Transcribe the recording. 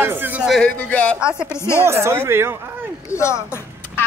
Preciso ser rei do gado. Ah, você precisa? Nossa, olha o joelhão. Ai, tá.